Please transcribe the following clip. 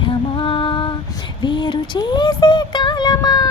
వేరు చేసే కాలమా.